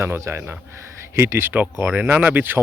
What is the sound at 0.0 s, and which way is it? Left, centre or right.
Speech, right.